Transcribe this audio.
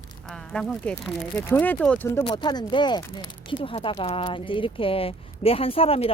아, 남광교회 다녀요. 그러니까 교회도 전도 못 하는데 네. 기도하다가 이제 이렇게 내 한 사람이라.